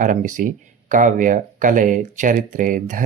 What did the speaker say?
ಆರಂಭಿಸಿ ಕಾವ್ಯ, ಕಲೆ, ಚರಿತ್ರೆ,